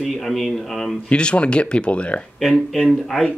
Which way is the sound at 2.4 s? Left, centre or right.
Centre.